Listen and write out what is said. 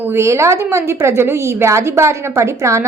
వేలాది మంది ప్రజలు ఈ వ్యాధి బారిన పడి ప్రాణాలు.